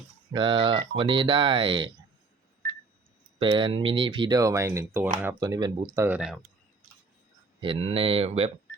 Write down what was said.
วันนี้ได้ เป็น mini pedal มาอีกหนึ่งตัวนะครับ ตัวนี้เป็น booster นะครับ เห็นในเว็บ